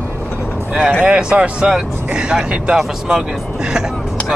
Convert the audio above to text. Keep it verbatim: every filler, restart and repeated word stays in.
Yeah, A S R sucked. Got kicked out for smoking. So.